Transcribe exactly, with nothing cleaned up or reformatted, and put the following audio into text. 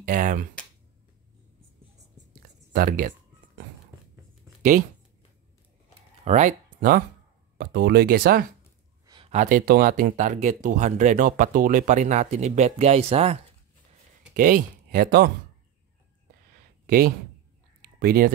M target. Okay? Alright, no? Patuloy guys ha. At itong ating target two hundred, no? Patuloy pa rin natin i-bet guys ha. Okay, heto. Okay. Pwede natin